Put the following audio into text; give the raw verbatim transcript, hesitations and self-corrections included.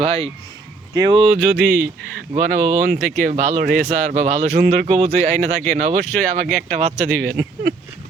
ভাই, কেউ যদি গণভবন থেকে ভালো রেসার বা ভালো সুন্দর কবুতর আইনা থাকেন, অবশ্যই আমাকে একটা বাচ্চা দিবেন।